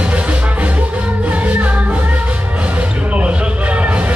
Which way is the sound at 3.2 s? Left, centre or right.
Right.